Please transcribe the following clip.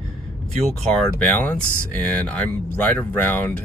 Fuel card balance, and I'm right around